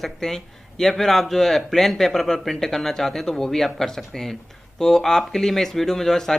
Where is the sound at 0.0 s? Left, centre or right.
Centre.